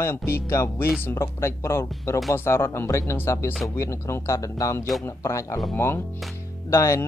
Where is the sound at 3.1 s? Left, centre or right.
Left.